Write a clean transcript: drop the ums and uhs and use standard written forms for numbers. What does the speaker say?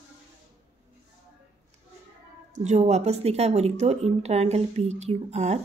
जो वापस लिखा है वो लिख दो। In triangle PQR।